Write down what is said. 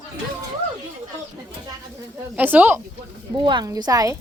ไอ้สุบ่วงอยู่ใส่